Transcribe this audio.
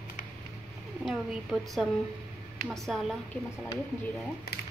Now we put some masala. Ke masala yo? Jeera.